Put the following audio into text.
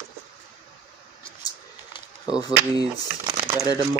Hopefully it's better tomorrow.